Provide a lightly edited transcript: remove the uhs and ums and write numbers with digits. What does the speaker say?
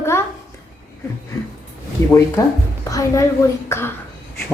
কি পরীক্ষা? ফাইনাল পরীক্ষা।